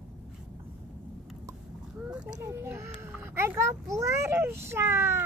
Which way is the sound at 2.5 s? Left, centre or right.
Right.